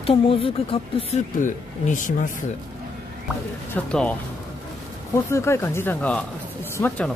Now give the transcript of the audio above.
ともずくカップスープにします。ちょっと交通会館自体が閉まっちゃうの。